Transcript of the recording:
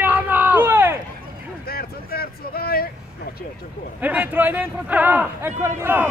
Due! Il terzo, dai! No, c'è ancora. È dentro, è ancora dentro!